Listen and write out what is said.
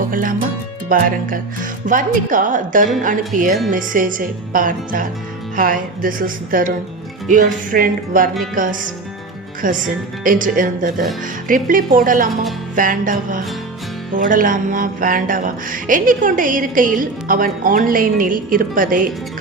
போகலாமா? வாருங்கள். வர்ணிகா தருண் அனுப்பிய மெசேஜை பார்த்தாள். Hi, this is Tarun, your friend Varnika's cousin என்று இருந்தது. ரிப்ளை போடலாமா வேண்டாவா, போடலாமா வேண்டாவா எண்ணிக்கொண்ட இருக்கையில் அவன் ஆன்லைனில் இருப்பதை